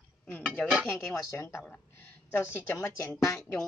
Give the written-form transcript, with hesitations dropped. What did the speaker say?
有一天給我想到了，就是這麼簡單，用。